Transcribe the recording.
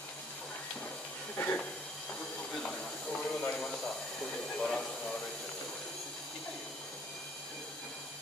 飛ぶようになりました。バランスが悪いけど。